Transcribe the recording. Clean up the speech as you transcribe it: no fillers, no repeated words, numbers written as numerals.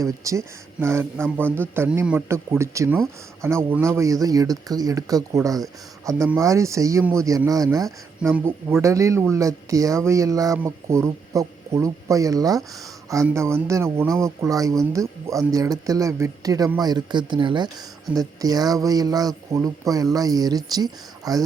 வச்சு நம்ம வந்து தண்ணி மட்டும் குடிச்சிடணும். ஆனால் உணவை எதுவும் எடுக்கக்கூடாது. அந்த மாதிரி செய்யும்போது என்னன்னா, நம்ம உடலில் உள்ள தேவையில்லாமல் கொழுப்பை எல்லாம் அந்த வந்து உணவு குழாய் வந்து அந்த இடத்துல வெற்றிடமாக இருக்கிறதுனால அந்த தேவையில்லாத கொழுப்பை எல்லாம் எரித்து அது.